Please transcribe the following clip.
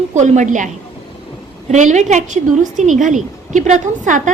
कोलमडले आहे. रेल्वे ट्रॅकची दुरुस्ती निघाली की प्रथम सातारा.